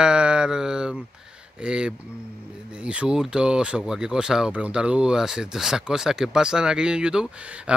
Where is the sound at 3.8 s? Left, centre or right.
Centre.